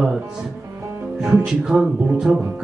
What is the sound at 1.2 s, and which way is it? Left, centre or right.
Music, centre.